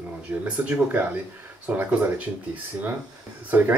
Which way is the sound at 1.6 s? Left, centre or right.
Right.